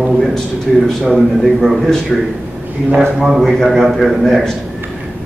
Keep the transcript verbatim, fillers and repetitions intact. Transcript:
Old Institute of Southern and Negro History. He left one week, I got there the next.